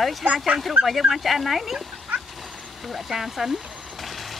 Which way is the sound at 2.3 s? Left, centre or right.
Centre.